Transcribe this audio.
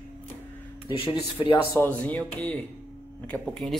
Deixa ele esfriar sozinho que daqui a pouquinho ele